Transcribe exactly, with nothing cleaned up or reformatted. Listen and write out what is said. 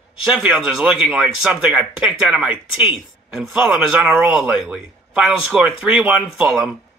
Sheffield is looking like something I picked out of my teeth, and Fulham is on a roll lately. Final score three one Fulham.